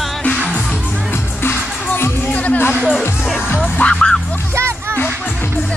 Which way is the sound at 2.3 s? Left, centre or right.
Left.